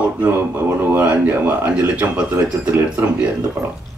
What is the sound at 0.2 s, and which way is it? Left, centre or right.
A man's voice, right.